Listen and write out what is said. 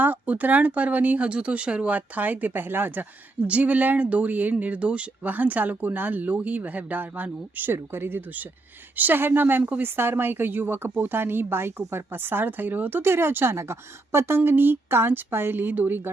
ઉત્તરાયણ પર્વની હજુ તો શરૂઆત થાય તે પહેલા જ જીવલેણ દોરીએ નિર્દોષ વાહન ચાલકોના લોહી વહેવડાવવાનું શરૂ કરી દીધું છે. શહેરના મેમકો વિસ્તારમાં એક યુવક પોતાની બાઇક ઉપર પસાર થઈ રહ્યો હતો, ત્યારે અચાનક પતંગની કાંચ પાયેલી દોરી.